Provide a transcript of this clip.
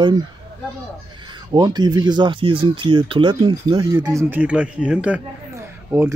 Und die, wie gesagt, hier sind die Toiletten, ne? Hier, die sind hier gleich hier hinter. Und